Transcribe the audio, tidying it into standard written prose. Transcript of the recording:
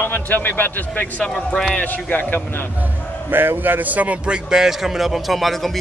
Gentlemen, tell me about this big summer brash you got coming up. Man, we got a summer break bash coming up. I'm talking about it's gonna be